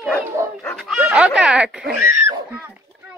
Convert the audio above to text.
О как!